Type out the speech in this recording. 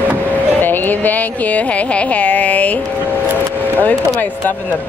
Thank you, thank you. Hey, hey, hey. Let me put my stuff in the